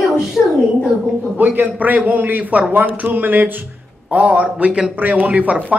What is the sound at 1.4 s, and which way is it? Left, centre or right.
A man's voice, right.